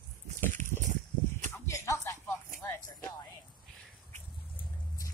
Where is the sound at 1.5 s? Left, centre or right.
Left.